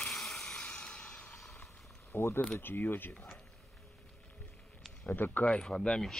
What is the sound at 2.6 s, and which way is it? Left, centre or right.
Speech, left.